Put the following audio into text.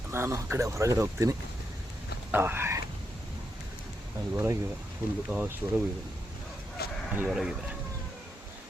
ನಾನು ಆ ಕಡೆ ಹೊರಗಡೆ ಹೋಗ್ತೀನಿ. ಅಲ್ಲಿ ಹೊರಗಿದೆ ಫುಲ್ಲು, ಅಷ್ಟು ಹೊರಗೂ ಇದೆ, ಅಲ್ಲಿ ಹೊರಗಿದೆ.